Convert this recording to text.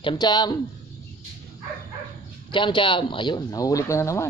Cham Cham. Cham Cham. Ayun, nahuli ko na naman.